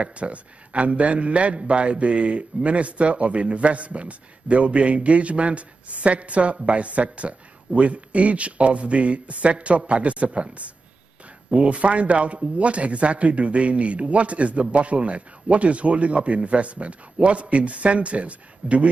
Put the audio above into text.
Sectors, and then led by the Minister of Investments, there will be engagement sector by sector with each of the sector participants. We will find out what exactly do they need, what is the bottleneck, what is holding up investment, what incentives do we